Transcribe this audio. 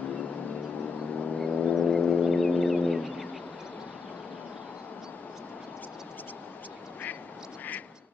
(no speech)